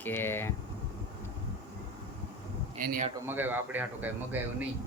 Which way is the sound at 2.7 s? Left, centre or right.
Right.